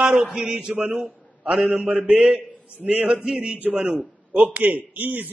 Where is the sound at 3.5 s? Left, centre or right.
Right.